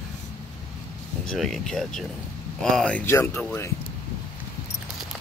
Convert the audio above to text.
Let's see if I can catch him. Oh, he jumped away.